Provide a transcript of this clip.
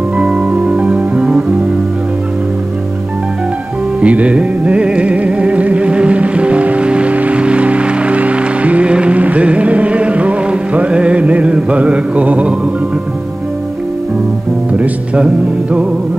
Irene tiende ropa en el balcón, prestando.